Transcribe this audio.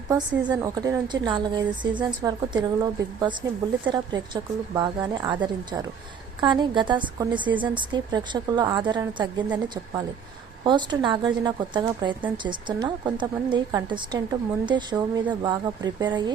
Boss season 1 నుంచి 4-5 seasons వరకు తెలుగులో బిగ్ బాస్ని బుల్లితెర ప్రేక్షకులు బాగానే ఆదరించారు. కానీ గత కొన్ని సీజన్స్కి ప్రేక్షకుల్లో ఆదరణ తగ్గిందని చెప్పాలి. హోస్ట్ నాగార్జున కొత్తగా ప్రయత్నం చేస్తున్నా కొంతమంది కంటెస్టెంట్ ముందే షో మీద బాగా ప్రిపేర్ అయ్యి.